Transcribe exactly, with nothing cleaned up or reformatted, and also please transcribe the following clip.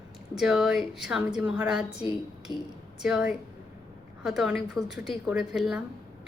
জয় স্বামীজি মহারাজজি কি জয়। হয়তো অনেক ভুল ত্রুটি করে ফেললাম।